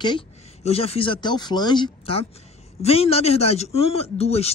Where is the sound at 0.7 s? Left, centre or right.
Left.